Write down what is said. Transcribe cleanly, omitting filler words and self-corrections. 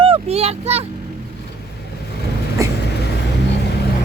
เบียดซะ